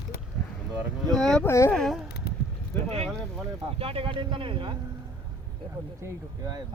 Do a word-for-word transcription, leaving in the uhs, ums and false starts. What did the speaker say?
ముందు వరకు.